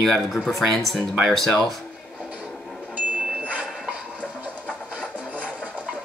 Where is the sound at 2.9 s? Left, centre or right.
Right.